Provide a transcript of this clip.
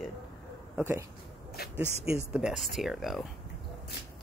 Okay, this is the best here though.